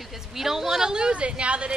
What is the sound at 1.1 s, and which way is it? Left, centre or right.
Speech, right.